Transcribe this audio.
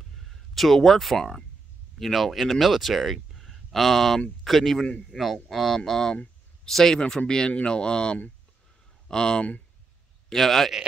To a work farm, you know, in the military. Couldn't even, you know, save him from being, you know, yeah.